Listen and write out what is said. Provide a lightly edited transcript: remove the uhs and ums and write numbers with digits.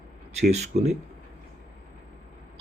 చేసుకుని.